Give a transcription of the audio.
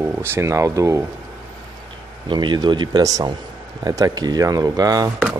O sinal do medidor de pressão. Aí tá aqui já no lugar.